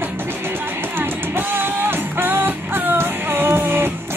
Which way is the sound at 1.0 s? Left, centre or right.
Right.